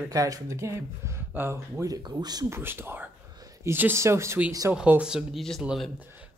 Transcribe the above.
Character from the game. Way to go, superstar. He's just so sweet, so wholesome, and you just love him.